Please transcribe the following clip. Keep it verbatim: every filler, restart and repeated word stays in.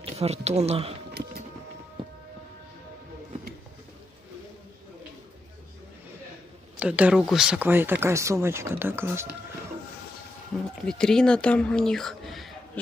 Фортуна. В дорогу с аквариум такая сумочка, да, классно. Вот витрина там у них.